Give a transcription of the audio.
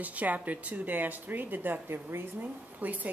Chapter 2-3, Deductive Reasoning. Please take